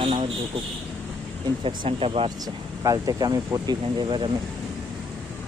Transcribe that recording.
ঢুকুক, ইনফেকশানটা বাড়ছে। কাল থেকে আমি পটি ভেঙে এবার আমি।